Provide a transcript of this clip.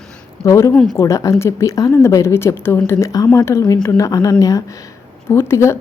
గౌరవం కూడా అని చెప్పి ఆనంద భైరవి చెప్తూ ఉంటుంది. ఆ మాటలు వింటున్న అనన్య పూర్తిగా